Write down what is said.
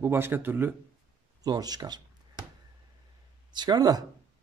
Bu başka türlü zor çıkar. Çıkar da.